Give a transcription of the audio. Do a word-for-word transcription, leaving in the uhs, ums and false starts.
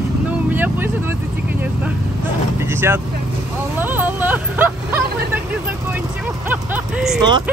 Ну, у меня больше двадцати, конечно. пятьдесят? Алло, алло. Мы так не закончим. сто?